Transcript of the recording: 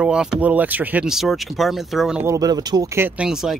Throw off a little extra hidden storage compartment, throw in a little bit of a toolkit, things like